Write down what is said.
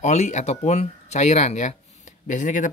oli ataupun cairan ya. Biasanya kita